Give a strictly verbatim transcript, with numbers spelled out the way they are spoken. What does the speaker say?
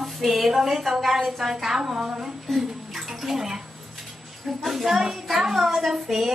肥咯，你到㗎，你再搞我嘅咩？知係咪啊？再搞我就肥。